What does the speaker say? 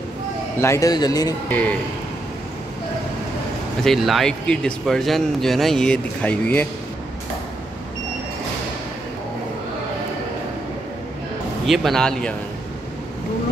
लाइटें तो जली नहीं। अच्छा, ये लाइट की डिस्पर्जन जो है ना ये दिखाई हुई है, ये बना लिया मैंने।